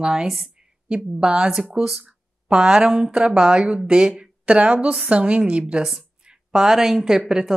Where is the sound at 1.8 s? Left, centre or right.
Centre.